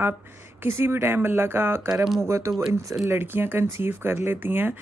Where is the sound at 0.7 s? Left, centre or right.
Right.